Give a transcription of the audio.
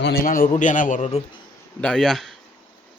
মানে ইমান ৰ'দো দিয়া নাই, বতৰটো ডাৱৰীয়া।